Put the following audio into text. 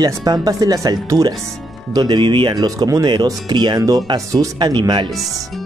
Las pampas de las alturas, donde vivían los comuneros criando a sus animales.